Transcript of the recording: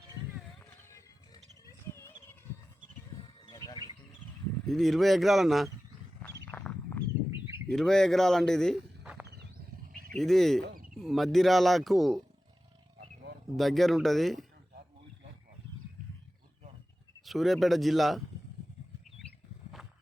ఇది 20 ఎకరాలన్నా, 20 ఎకరాలండి. ఇది మద్దిరాలకు దగ్గర ఉంటుంది, సూర్యాపేట జిల్లా.